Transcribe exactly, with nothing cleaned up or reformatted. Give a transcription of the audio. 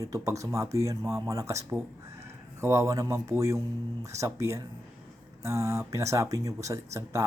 Ito pag sumapi yan, mga malakas po. Kawawa naman po yung sasapian na pinasapi nyo po sa isang tao.